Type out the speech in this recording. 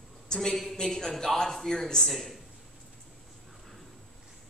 To making a God-fearing decision.